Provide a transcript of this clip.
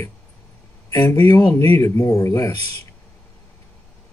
And we all need it more or less.